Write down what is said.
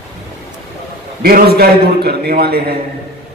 बेरोजगारी दूर करने वाले हैं.